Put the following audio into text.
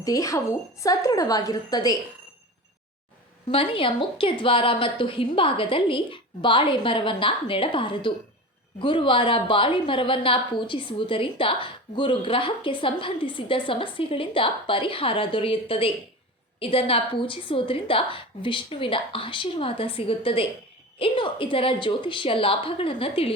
ದೇಹವು ಸದೃಢವಾಗಿರುತ್ತದೆ. ಮನೆಯ ಮುಖ್ಯ ದ್ವಾರ ಮತ್ತು ಹಿಂಭಾಗದಲ್ಲಿ ಬಾಳೆ ಮರವನ್ನು ನೆಡಬಾರದು. ಗುರುವಾರ ಬಾಳೆ ಮರವನ್ನು ಪೂಜಿಸುವುದರಿಂದ ಗುರುಗ್ರಹಕ್ಕೆ ಸಂಬಂಧಿಸಿದ ಸಮಸ್ಯೆಗಳಿಂದ ಪರಿಹಾರ ದೊರೆಯುತ್ತದೆ. ಇದನ್ನು ಪೂಜಿಸುವುದರಿಂದ ವಿಷ್ಣುವಿನ ಆಶೀರ್ವಾದ ಸಿಗುತ್ತದೆ. ಇನ್ನು ಇದರ ಜ್ಯೋತಿಷ್ಯ ಲಾಭಗಳನ್ನು.